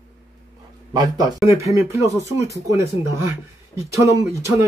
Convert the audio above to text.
맛있다. 오늘 배민 플러스 22건 했습니다. 2,000원, 2,000원.